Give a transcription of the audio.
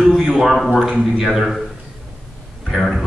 Two of you aren't working together, parenthood.